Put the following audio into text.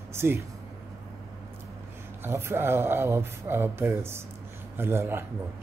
See, our parents, Allah rahmah.